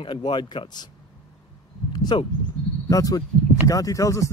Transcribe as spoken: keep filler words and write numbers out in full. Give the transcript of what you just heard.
And wide cuts. So that's what Gigantti tells us.